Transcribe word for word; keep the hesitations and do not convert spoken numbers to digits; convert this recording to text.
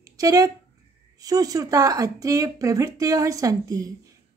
चरक, सुश्रुता, अत्रेय प्रभृतयः सन्ति।